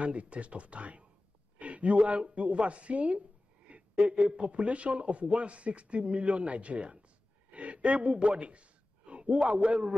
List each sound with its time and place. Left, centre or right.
0.0 s a man's voice: right
3.7 s a sound: right
4.3 s a man's voice: right